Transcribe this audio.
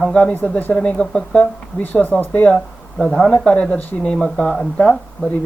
ಹಂಗಾಮಿ ಸದಸ್ಯರ ನೇಮಕ, ವಿಶ್ವಸಂಸ್ಥೆಯ ಪ್ರಧಾನ ಕಾರ್ಯದರ್ಶಿ ನೇಮಕ ಅಂತ ಬರಿಬೇಕು.